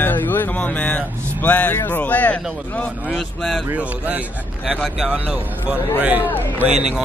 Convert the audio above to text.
Come on, man. Splash Bros. Splash. Real Splash Bros. Hey, act like y'all know. Fucking grade. We ain't gonna.